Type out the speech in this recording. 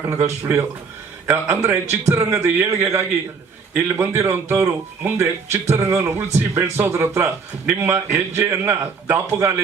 Studio ಅಂದ್ರೆ ಚಿತ್ರರಂಗದ ಏಳಿಗೆಗಾಗಿ ಇಲ್ಲಿ ಬಂದಿರುವಂಥವ್ರು ಮುಂದೆ ಚಿತ್ರರಂಗವನ್ನು ಉಳಿಸಿ ಬೆಳೆಸೋದ್ರ ಹತ್ರ ನಿಮ್ಮ ಹೆಜ್ಜೆಯನ್ನ ದಾಪುಗಾಲಿ.